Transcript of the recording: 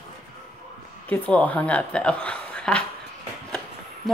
Gets a little hung up though.